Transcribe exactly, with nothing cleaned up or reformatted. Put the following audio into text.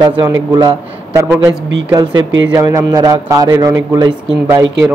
আছে অনেকগুলা। তারপর গাইস ভেহিকলসে পেয়ে যাবেন আপনারা কারের অনেকগুলো স্কিন, বাইকের।